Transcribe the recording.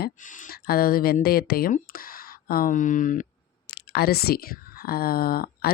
அதாவது வெந்தயத்தையும் அரிசி.